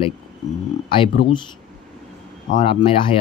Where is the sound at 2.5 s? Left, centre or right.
Left.